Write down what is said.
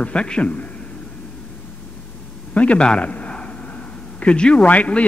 Perfection. Think about it. Could you rightly